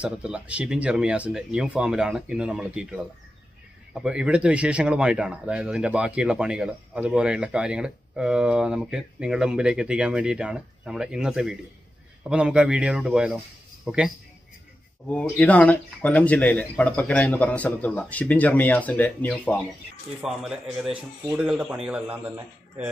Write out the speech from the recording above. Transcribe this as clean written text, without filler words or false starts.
സ്ഥലത്തുള്ള ഷിബിൻ ജെർമിയാസിന്റെ ന്യൂ ഫാമിലാണ് ഇന്ന് നമ്മൾ എത്തിയിട്ടുള്ളത്. അപ്പോൾ ഇവിടുത്തെ വിശേഷങ്ങളുമായിട്ടാണ്, അതായത് അതിന്റെ ബാക്കിയുള്ള പണികൾ അതുപോലെയുള്ള കാര്യങ്ങൾ നമുക്ക് നിങ്ങളുടെ മുമ്പിലേക്ക് എത്തിക്കാൻ വേണ്ടിയിട്ടാണ് നമ്മുടെ ഇന്നത്തെ വീഡിയോ. അപ്പോൾ നമുക്ക് ആ വീഡിയോയിലോട്ട് പോയാലോ? ഓക്കെ. അപ്പോൾ ഇതാണ് കൊല്ലം ജില്ലയിലെ പടപ്പക്കര എന്ന് പറഞ്ഞ സ്ഥലത്തുള്ള ഷിബിൻ ജെർമിയാസിന്റെ ന്യൂ ഫാം. ഈ ഫാമിലെ ഏകദേശം കൂടുകളുടെ പണികളെല്ലാം തന്നെ